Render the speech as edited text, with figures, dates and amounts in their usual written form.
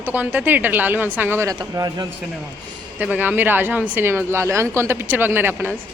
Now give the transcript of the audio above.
तो कोणत्या थिएटरला आलो मला सांगा बरं आता. राजहंस सिनेमा. ते बघा, आम्ही राजहंस सिनेमाला आलो. आणि कोणता पिक्चर बघणार आहे आपण आज?